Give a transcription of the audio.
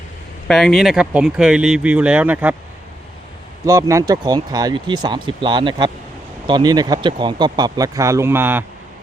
แปลงนี้นะครับผมเคยรีวิวแล้วนะครับ รอบนั้นเจ้าของขายอยู่ที่ 30 ล้านนะครับ ตอนนี้นะครับเจ้าของก็ปรับราคาลงมา